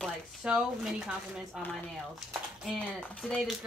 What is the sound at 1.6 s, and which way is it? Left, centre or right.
Speech, centre.